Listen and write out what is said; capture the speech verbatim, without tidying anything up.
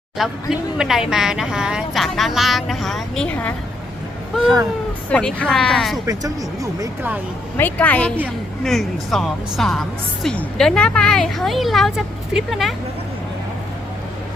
เราขึ้นบันไดมานะคะ จากด้านล่างนะคะ นี่ฮะปึ้งสวัสดีค่ะ หนทางการสู่เป็นเจ้าหญิงอยู่ไม่ไกล ไม่ไกล แค่เพียงหนึ่งสองสามสี่ เดินหน้าไป เฮ้ย เราจะฟลิปแล้วนะ